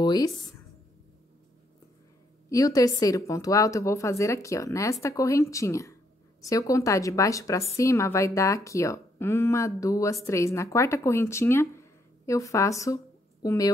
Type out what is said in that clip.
2. E o terceiro ponto alto eu vou fazer aqui, ó, nesta correntinha. Se eu contar de baixo pra cima, vai dar aqui, ó, uma, duas, três. Na quarta correntinha, eu faço o meu.